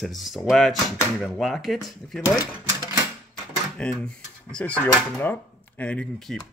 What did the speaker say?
It's just a latch. You can even lock it if you like. And it says you open it up and you can keep